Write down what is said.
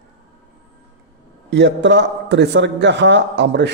യത്ര ത്രിസർഗഃ.